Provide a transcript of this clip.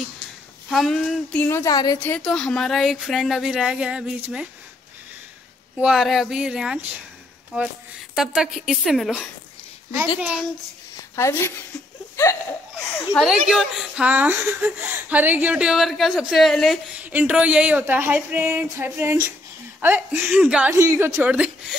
हम तीनों जा रहे थे तो हमारा एक फ्रेंड अभी रह गया है बीच में, वो आ रहा है अभी रियांश। और तब तक इससे मिलो। Hi friends. Hi friends. हर एक यूट्यूबर का सबसे पहले इंट्रो यही होता है, hi friends, hi friends. अबे गाड़ी को छोड़ दे।